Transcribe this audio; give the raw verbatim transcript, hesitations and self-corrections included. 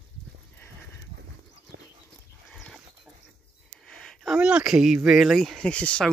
I'm lucky, really. This is so